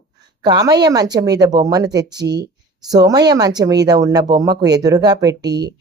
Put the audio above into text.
కామయ్య మంచం మీద బొమ్మను తెచ్చి సోమయ్య మంచం మీద ఉన్న బొమ్మకు ఎదురుగా పెట్టి.